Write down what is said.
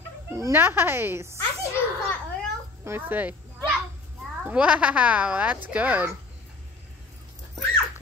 Nice. I can do that oil. Let me see. Wow, that's good.